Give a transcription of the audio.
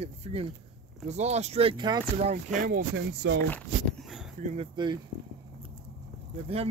Freaking, there's a lot of stray cats around Campbellton, so freaking if they have